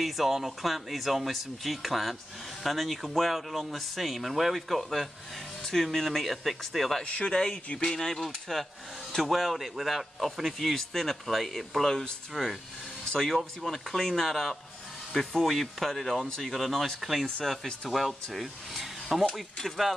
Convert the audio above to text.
These on, or clamp these on with some G-clamps, and then you can weld along the seam. And where we've got the 2mm thick steel, that should aid you being able to weld it without, often if you use thinner plate, it blows through. So you obviously want to clean that up before you put it on, so you've got a nice clean surface to weld to. And what we've developed